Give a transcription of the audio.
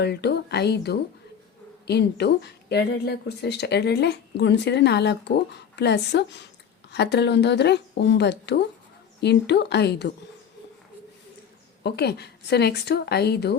To 5 into ಎರಡೆರಡಲೆ ಕೂಡಿಸಿದ್ರೆ ಎಷ್ಟು? ಎರಡೆರಡಲೆ ಗುಣಿಸಿದರೆ 4, plus 10ರಲ್ಲಿ ಒಂದು ಹೋದರೆ 9 into 5. Okay, so next 5.